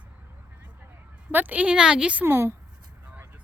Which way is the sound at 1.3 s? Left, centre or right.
Right.